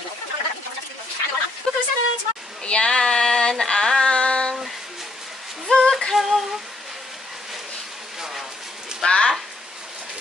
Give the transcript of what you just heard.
Ayan ang buko. Oh, diba?